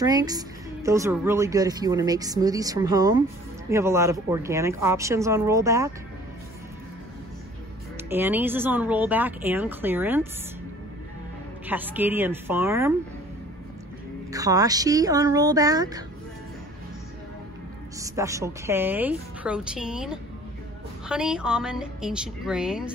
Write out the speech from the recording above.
Drinks. Those are really good if you want to make smoothies from home. We have a lot of organic options on rollback. Annie's is on rollback and clearance. Cascadian Farm. Kashi on rollback. Special K, protein, honey almond ancient grains.